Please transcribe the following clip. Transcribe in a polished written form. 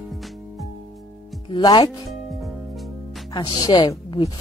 Like and share with